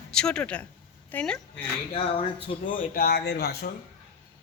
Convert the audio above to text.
ছোটটা, তাই না? হ্যাঁ, এটা অনেক ছোট, এটা আগের ভাষণ।